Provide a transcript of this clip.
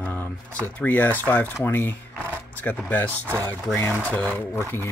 It's a 3S 520. It's got the best gram to working